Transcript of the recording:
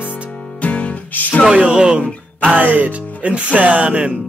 Steuerung, Alt, entfernen.